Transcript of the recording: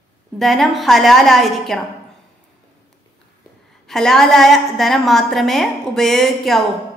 ധനം ഹലാലായിരിക്കണം. ഹലാലായ ധനം മാത്രമേ ഉപയോഗിക്കാവൂ.